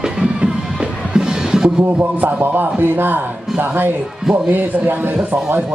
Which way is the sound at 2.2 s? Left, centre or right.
Right.